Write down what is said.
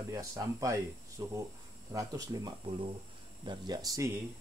Dia sampai suhu 150 derajat C.